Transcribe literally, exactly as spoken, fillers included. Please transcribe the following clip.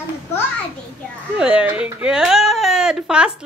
Very good. Fast.